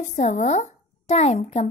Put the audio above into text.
Our time.